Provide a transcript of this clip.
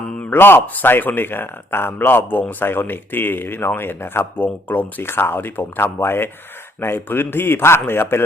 รอบไซโคลนิกตามรอบวงไซโคลนิกที่พี่น้องเห็นนะครับ วงกลมสีขาวที่ผมทำไว้ ในพื้นที่ภาคเหนือเป็น